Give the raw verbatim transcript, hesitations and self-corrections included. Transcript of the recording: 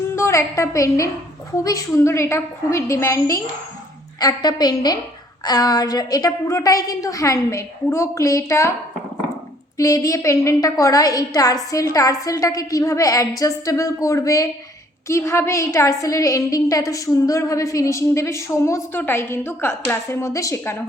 সুন্দর একটা পেন্ডেন্ট, খুবই সুন্দর, এটা খুবই ডিম্যান্ডিং একটা পেন্ডেন্ট। আর এটা পুরোটাই কিন্তু হ্যান্ডমেড, পুরো ক্লেটা ক্লে দিয়ে পেন্ডেন্টটা করা। এই টার্সেল টার্সেলটাকে কিভাবে অ্যাডজাস্টেবল করবে, কিভাবে এই টার্সেলের এন্ডিংটা এত সুন্দরভাবে ফিনিশিং দেবে, সমস্তটাই কিন্তু ক্লাসের মধ্যে শেখানো।